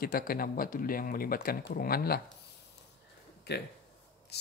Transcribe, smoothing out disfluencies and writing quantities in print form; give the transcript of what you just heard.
Kita kena buat dulu yang melibatkan kurungan lah. Okey.